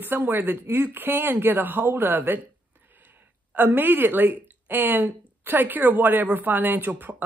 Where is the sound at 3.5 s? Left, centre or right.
Right.